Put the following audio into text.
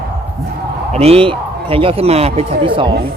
อันนี้แทงยอดขึ้นมาเป็นฉัตรที่2